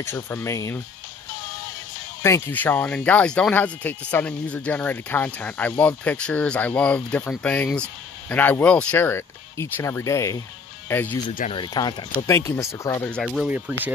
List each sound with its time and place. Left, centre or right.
0.0 s speech: centre
2.2 s speech: centre